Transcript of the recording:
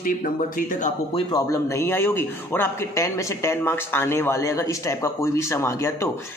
Step number 3 तक आपको कोई प्रॉब्लम नहीं आई होगी और आपके 10 में से 10 मार्क्स आने वाले अगर इस टाइप का कोई भी सम आ गया तो।